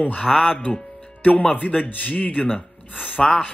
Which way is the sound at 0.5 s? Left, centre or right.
Left.